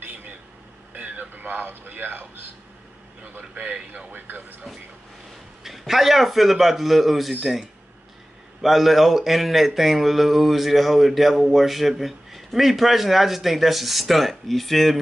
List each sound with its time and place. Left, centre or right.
0.1 s a sound: right
3.3 s speech: right
5.6 s a man's voice: centre
8.5 s a man's voice: centre